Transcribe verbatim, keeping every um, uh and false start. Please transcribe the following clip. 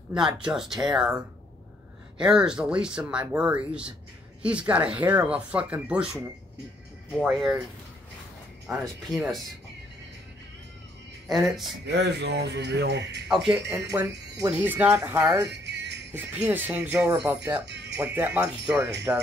Not just hair. Hair is the least of my worries. He's got a hair of a fucking bush warrior on his penis. And it's... There's the Oldsmobile. Okay, and when, when he's not hard, his penis hangs over about that, like that much. Jordan does.